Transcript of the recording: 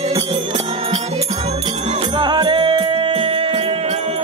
Hare.